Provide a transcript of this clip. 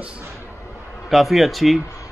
काफ़ी अच्छी।